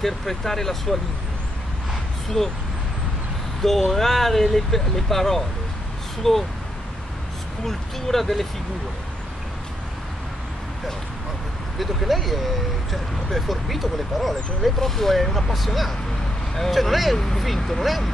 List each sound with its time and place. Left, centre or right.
0.0 s speech: centre
2.2 s speech: centre
3.6 s speech: centre
7.6 s speech: centre
11.8 s speech: centre